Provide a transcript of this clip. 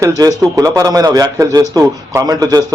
చేస్తూ, కులపరమైన వ్యాఖ్యలు చేస్తూ కామెంట్లు చేస్తూ.